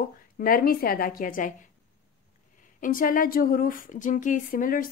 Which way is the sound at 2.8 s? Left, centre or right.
Left.